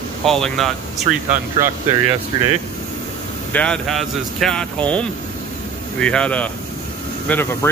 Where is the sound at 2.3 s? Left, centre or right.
Centre.